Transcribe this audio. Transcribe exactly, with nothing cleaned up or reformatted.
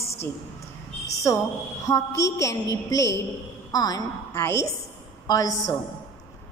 Stick. So hockey can be played on ice also.